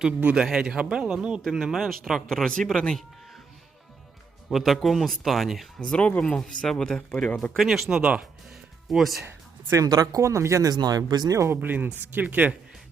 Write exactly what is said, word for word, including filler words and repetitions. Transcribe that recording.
Тут буде геть габела, ну, тим не менш, трактор розібраний в такому стані. Зробимо, все буде порядок. Звісно, да. Ось цим драконом, я не знаю, без нього, блін, скільки.